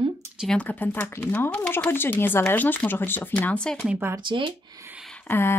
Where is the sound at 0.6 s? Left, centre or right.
Left.